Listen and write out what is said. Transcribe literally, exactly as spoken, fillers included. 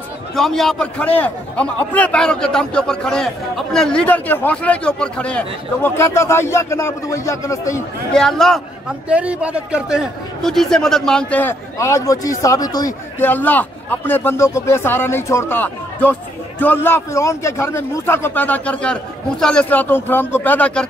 जो हम यहाँ पर खड़े हैं, हम अपने पैरों के दम के ऊपर खड़े हैं, अपने लीडर के हौसले के ऊपर खड़े हैं। तो वो कहता था इय्याका नअबुदु व इय्याका नस्तईन, कि अल्लाह हम तेरी इबादत करते हैं, तुझी से मदद मांगते हैं। आज वो चीज़ साबित हुई कि अल्लाह अपने बंदों को बेसहारा नहीं छोड़ता। जो जो अल्लाह फिरौन के घर में मूसा को पैदा कर कर, मूसा अलैहिस्सलाम को पैदा कर।